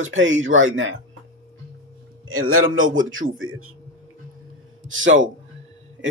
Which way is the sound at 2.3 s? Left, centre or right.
Right.